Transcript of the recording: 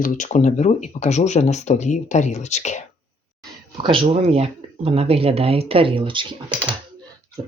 Тарілочку наберу і покажу вже на столі в тарілочки. Покажу вам, як вона виглядає в тарілочки. Отака.